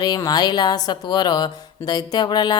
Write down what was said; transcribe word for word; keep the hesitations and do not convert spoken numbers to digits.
मारिला सत्वर. दैत्य पडला.